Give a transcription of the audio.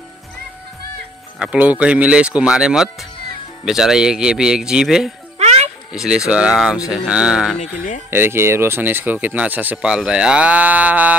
आप लोगों को कहीं मिले इसको मारे मत, बेचारा ये भी एक जीव है, इसलिए इसको आराम से। हाँ ये देखिए रोशन इसको कितना अच्छा से पाल रहा है।